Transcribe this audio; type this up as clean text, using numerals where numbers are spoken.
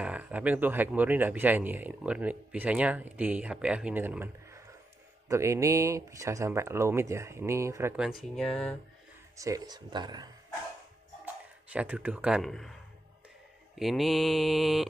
Tapi untuk high murni tidak bisa ini ya, murni bisanya di HPF ini teman-teman. Untuk ini bisa sampai low mid ya. Ini frekuensinya sebentar, saya duduhkan. Ini.